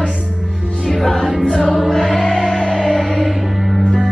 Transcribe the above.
She runs away.